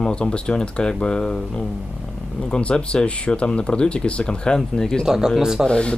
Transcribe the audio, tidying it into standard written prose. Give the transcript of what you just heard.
В тому бастіоні така якби, ну, концепція, що там не продають якийсь секонд-хенд, не якісь Так, там атмосфера якби.